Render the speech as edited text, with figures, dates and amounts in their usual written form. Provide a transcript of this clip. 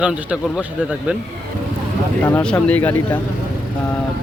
চেষ্টা করবো, সাথে থাকবেন। থানার সামনে এই গাড়িটা।